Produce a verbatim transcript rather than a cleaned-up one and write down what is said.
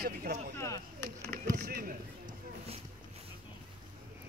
Ruszymy.